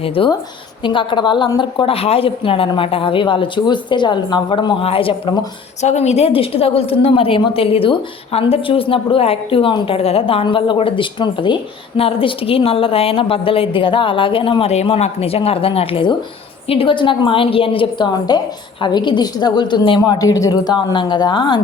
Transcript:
లేదు. ఇంకా అక్కడ వాళ్ళందరికి కూడా హాయ్ చెప్తున్నాడు అనమాట. అవి వాళ్ళు చూస్తే చాలు నవ్వడము, హాయ్ చెప్పడము. సగం ఇదే దిష్టి తగులుతుందో మరేమో తెలీదు. అందరు చూసినప్పుడు యాక్టివ్గా ఉంటాడు కదా, దానివల్ల కూడా దిష్టి ఉంటుంది. నరదిష్టికి నల్ల రాయన బద్దలైద్ది కదా, అలాగైనా మరేమో నాకు నిజంగా అర్థం కావట్లేదు. ఇంటికి వచ్చి నాకు మా ఆయనకి ఇవన్నీ చెప్తా ఉంటే అవికి దిష్టి తగులుతుందేమో అటు ఇటు తిరుగుతూ ఉన్నాం కదా అని.